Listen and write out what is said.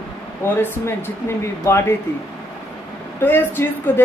और इसमें जितनी भी बॉडी थी, तो इस चीज़ को।